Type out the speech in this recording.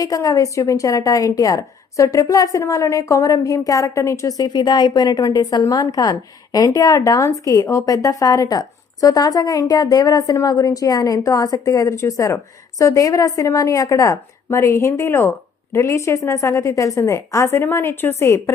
ప్రత్యేకంగా వేసి చూపించారట NTR. So RRR సినిమాలోనే కొమరం భీం క్యారెక్టర్ ని చూసి ఫిదా అయిపోయినటువంటి సల్మాన్ ఖాన్ ఎన్టీఆర్ డాన్స్ కి ఓ పెద్ద ఫ్యానట. సో తాజాగా ఎన్టీఆర్ దేవరా సినిమా గురించి ఆయన ఎంతో ఆసక్తిగా ఎదురు చూశారు. సో దేవరా సినిమాని అక్కడ మరి హిందీలో రిలీజ్ చేసిన సంగతి తెలిసిందే. ఆ సినిమాని చూసి